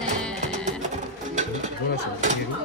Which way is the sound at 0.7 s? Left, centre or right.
Right.